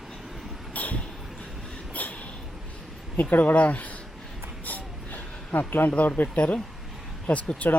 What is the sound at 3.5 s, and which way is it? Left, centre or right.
Speech, left.